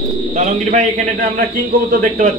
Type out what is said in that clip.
তো আলমগীর ভাই, এখানে আমরা কিং কবুতর দেখতে পাচ্ছি।